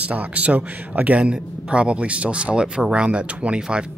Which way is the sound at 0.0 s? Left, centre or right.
Right.